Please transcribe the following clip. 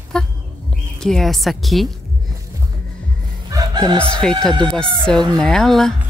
Que é essa aqui. Temos feito adubação nela.